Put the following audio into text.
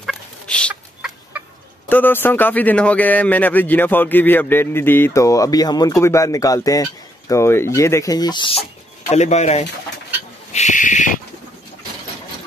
तो दोस्तों काफ़ी दिन हो गए मैंने अपनी जीना फाउल की भी अपडेट नहीं दी, तो अभी हम उनको भी बाहर निकालते हैं। तो ये देखें जी, चले बाहर आए।